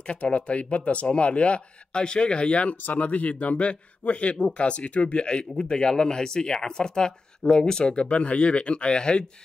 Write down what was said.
Ka tolatay badda Soomaaliya ay sheegahayaan sannadihii dambe wixii dhulkaas Etoobiya ay ugu dagaalamahaysay ee Canfarta loogu soo gabanhayayba in ay ahayd.